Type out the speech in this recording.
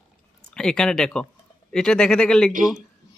এখানে দেখো, এটা দেখে দেখে লিখবো।